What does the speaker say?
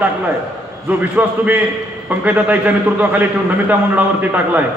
टाकलाय, जो विश्वास तुम्ही पंकजाताईच्या नेतृत्वाखाली ठेवून नमिता मुंदडावरती टाकलाय.